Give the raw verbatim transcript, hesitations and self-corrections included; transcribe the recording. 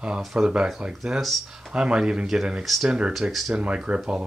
uh, further back like this. I might even get an extender to extend my grip all the